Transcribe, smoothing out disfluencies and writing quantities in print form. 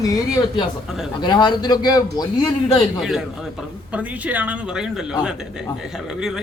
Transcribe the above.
നേരിയ വ്യത്യാസം. അഗ്രഹാരത്തിലൊക്കെ വലിയ ലീഡായിരുന്നു അത്. അത് പ്രതീക്ഷയാണെന്ന് പറയുണ്ടല്ലോ, അല്ലേ? Every.